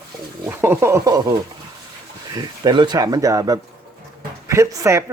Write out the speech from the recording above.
โอ้โห แต่รสชาติมันจะแบบเผ็ดแสบ